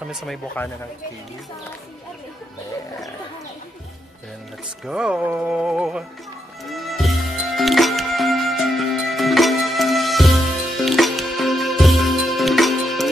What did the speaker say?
Kami sa may bukana ng cave. There. Then let's go!